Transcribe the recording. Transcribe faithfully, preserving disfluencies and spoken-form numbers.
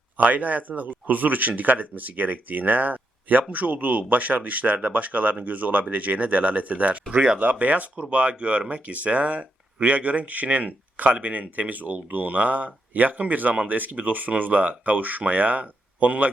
aile hayatında huzur için dikkat etmesi gerektiğine, yapmış olduğu başarılı işlerde başkalarının gözü olabileceğine delalet eder. Rüyada beyaz kurbağa görmek ise rüya gören kişinin kalbinin temiz olduğuna, yakın bir zamanda eski bir dostunuzla kavuşmaya, onunla